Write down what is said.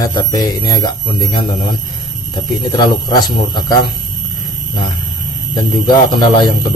Tapi ini agak mendingan teman-teman, tapi ini terlalu keras menurut Akang. Nah, dan juga kendala yang kedua.